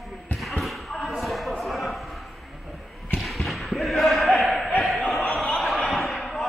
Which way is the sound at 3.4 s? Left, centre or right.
Centre.